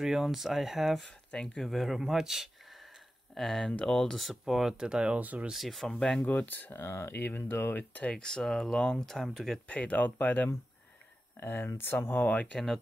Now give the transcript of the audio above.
Patreons I have, thank you very much, and all the support that I also receive from Banggood, even though it takes a long time to get paid out by them, and somehow I cannot